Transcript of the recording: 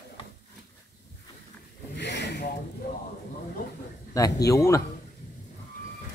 Đây vú nè.